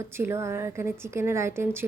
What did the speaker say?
ছিল। আর এখানে চিকেনের আইটেম ছিল।